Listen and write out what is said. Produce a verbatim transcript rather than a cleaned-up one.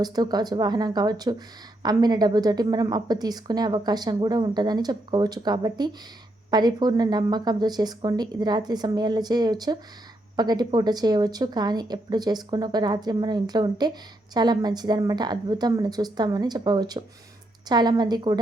వస్తువు కావచ్చు, వాహనం కావచ్చు, అమ్మిన డబ్బుతోటి మనం అప్పు తీసుకునే అవకాశం కూడా ఉంటుందని చెప్పుకోవచ్చు. కాబట్టి పరిపూర్ణ నమ్మకంతో చేసుకోండి. ఇది రాత్రి సమయాల్లో చేయవచ్చు, పగటిపూట చేయవచ్చు. కానీ ఎప్పుడు చేసుకున్న ఒక రాత్రి మనం ఇంట్లో ఉంటే చాలా మంచిదన్నమాట. అద్భుతం మనం చూస్తామని చెప్పవచ్చు. చాలామంది కూడా.